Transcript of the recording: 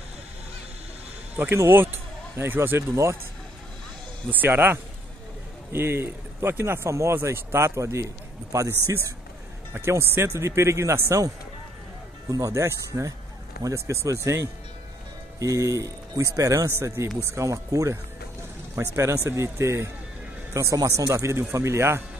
Estou aqui no Horto, né, em Juazeiro do Norte, no Ceará. E estou aqui na famosa estátua do Padre Cícero. Aqui é um centro de peregrinação do Nordeste, né? Onde as pessoas vêm e com esperança de buscar uma cura, com a esperança de ter transformação da vida de um familiar.